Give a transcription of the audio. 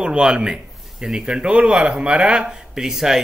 Valve में, यानी control valve हमारा प्रिसाइज।